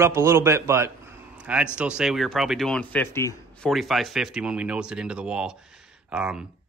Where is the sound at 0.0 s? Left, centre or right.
Centre.